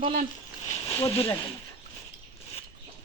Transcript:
বলেন। ও দূরে।